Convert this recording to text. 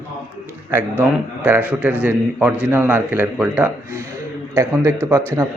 একদম প্যারাশুটের যে অরিজিনাল নারকেলের খোলটা। এখন দেখতে পাচ্ছেন।